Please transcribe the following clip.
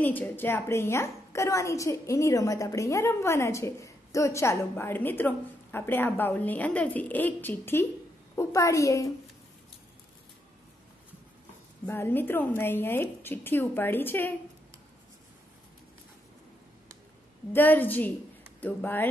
એની ચર્ચા આપણે અહીંયા કરવાની છે, એની રમત આપણે અહીંયા રમવાના છે. તો ચાલો બાળ મિત્રો, આપણે આ બાઉલની અંદરથી એક ચિઠ્ઠી ઉપાડીએ. બાલ મિત્રો, મેં અહીંયા એક ચિઠ્ઠી ઉપાડી છે, દરજી. તો બાળ